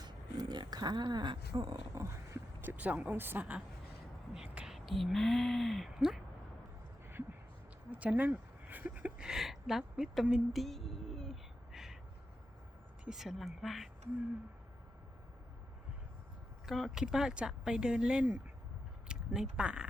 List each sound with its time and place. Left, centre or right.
0.0 s a sound: right
2.0 s roaring cats: right
2.6 s speech: right
4.6 s speech: centre
7.9 s speech: right; by 10.1 s centre
10.5 s a sound: centre
11.7 s crow: centre
13.1 s speech: centre
16.6 s speech: centre